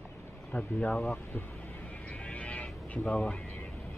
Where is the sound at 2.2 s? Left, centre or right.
Left.